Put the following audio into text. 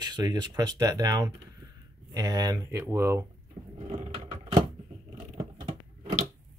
So you just press that down and it will.